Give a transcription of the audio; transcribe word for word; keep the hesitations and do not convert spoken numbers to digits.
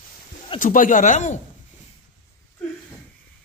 छुपा क्यों आ रहा है मुंह?